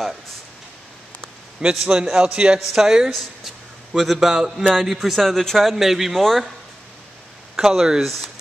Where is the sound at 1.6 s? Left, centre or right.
Centre.